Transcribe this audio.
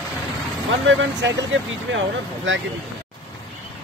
One by one cycle के बीच में आओ ना, फ्लैग के बीच में।